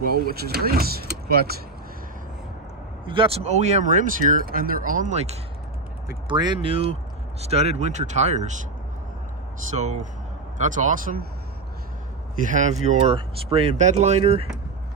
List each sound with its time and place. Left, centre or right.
0.0 s speech: right
3.1 s speech: right
9.8 s speech: right
12.4 s speech: right